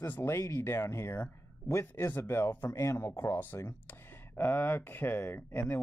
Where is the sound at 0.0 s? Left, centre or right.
Left.